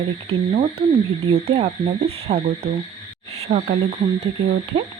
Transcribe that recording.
একটি নতুন ভিডিওতে আপনাদের স্বাগত। সকালে ঘুম থেকে উঠে।